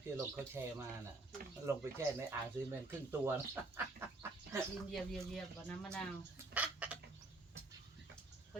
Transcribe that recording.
ที่ลงเขาแชร์มาน่ะ ลงไปแช่ในอ่างซีเมนต์ครึ่งตัวนะ ยืนเหยียบเหยียบเหยียบบ่น้ำมะนาว